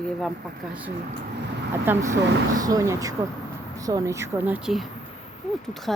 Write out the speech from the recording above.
Я вам показую. А там сонечко, сонечко на ті. Ну, тут.